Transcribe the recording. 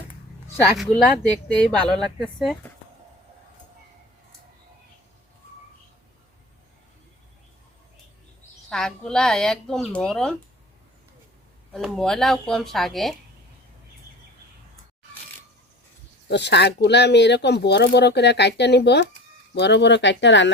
শাকগুলা দেখতেই ভালো লাগতেছে। শাকগুলা একদম নরম, মানে ময়লাও কম শাকে। তো শাকগুলা আমি এরকম বড় বড় করে কাটটা নিব, বড় বড় কাটটা রান্না।